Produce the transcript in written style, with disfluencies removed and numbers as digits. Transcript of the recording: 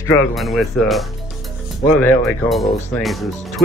Struggling with what the hell they call those things? Those